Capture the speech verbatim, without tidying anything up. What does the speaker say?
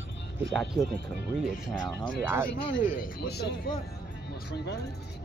He got killed in Koreatown, homie. I, What the fuck? What, Spring Valley?